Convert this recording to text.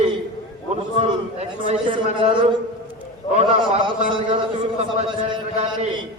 Municipal ex vice chairman గారు తోట పార్థసారథి గారు, civil supplies director గారిని.